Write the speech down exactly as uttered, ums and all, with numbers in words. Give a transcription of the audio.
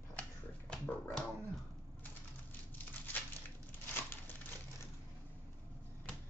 Patrick Brown.